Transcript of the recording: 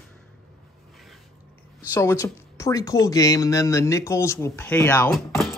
So it's a pretty cool game, and then the nickels will pay out.